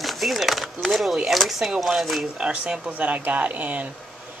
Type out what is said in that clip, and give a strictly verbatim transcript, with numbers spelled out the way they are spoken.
These are literally every single one of these are samples that I got in.